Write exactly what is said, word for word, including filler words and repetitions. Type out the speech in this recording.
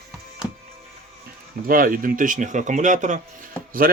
Два ідентичних акумулятора.